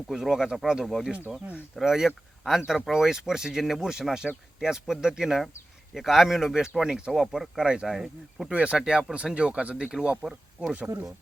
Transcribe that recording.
रोगाचा प्रादुर्भाव दिसतो. तर एक आंतरप्रवाही स्पर्शजन्य बुरशीनाशक, त्याच पद्धतीनं एक अमिनो बेस टॉनिकचा वापर करायचा आहे. फुटवेसाठी आपण संजीवकाचा देखील वापर करू शकतो.